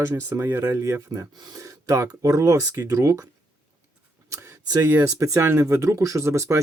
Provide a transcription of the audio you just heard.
Саме є рельєфне. Так, Орловський друк. Це є спеціальний вид друку, що забезпечує.